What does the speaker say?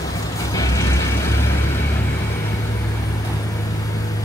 (no speech)